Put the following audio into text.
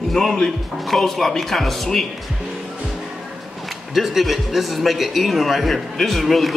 Normally, coleslaw be kind of sweet. This is make it even right here. This is really good.